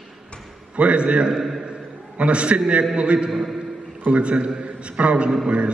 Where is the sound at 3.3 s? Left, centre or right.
Centre.